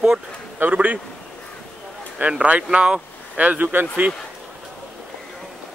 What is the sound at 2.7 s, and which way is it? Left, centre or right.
Speech, right.